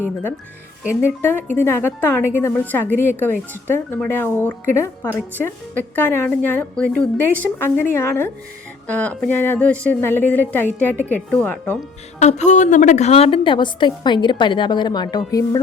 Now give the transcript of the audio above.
ചെയ്യുന്നത്. എന്നിട്ട് ഇതിനകത്താണെങ്കിൽ നമ്മൾ ചകിരിയൊക്കെ വെച്ചിട്ട് നമ്മുടെ ആ ഓർക്കിഡ് പറിച്ച് വെക്കാനാണ് ഞാൻ എന്റെ ഉദ്ദേശം അങ്ങനെയാണ്. അപ്പോൾ ഞാനത് വെച്ച് നല്ല രീതിയിൽ ടൈറ്റായിട്ട് കെട്ടുക കേട്ടോ. അപ്പോൾ നമ്മുടെ ഗാർഡന്റെ അവസ്ഥ ഭയങ്കര പരിതാപകരമാട്ടോ.